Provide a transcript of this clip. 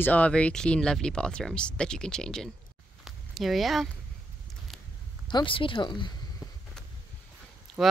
These are very clean, lovely bathrooms that you can change in. Here we are. Home sweet home.